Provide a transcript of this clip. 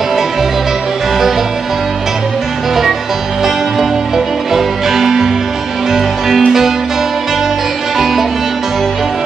(no speech)